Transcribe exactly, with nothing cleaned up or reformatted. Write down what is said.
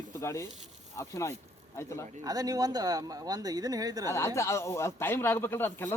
ಗಾಡಿ ಆಕ್ಷನ್ ಆಯ್ತು, ಆಯ್ತಲ್ಲ? ಅದ ನೀವು ಒಂದು ಒಂದು ಇದನ್ನ ಹೇಳಿದ್ರ. ಟೈಮ್ ಆಗ್ಬೇಕಲ್ರ ಅದಕ್ಕೆಲ್ಲ.